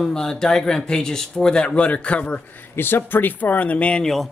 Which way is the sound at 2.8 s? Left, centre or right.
Left.